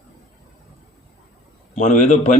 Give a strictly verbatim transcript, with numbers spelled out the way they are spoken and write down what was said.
మనం ఏదో పని.